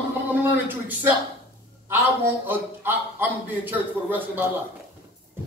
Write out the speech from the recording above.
I'm learning to accept. I'm going to be in church for the rest of my life.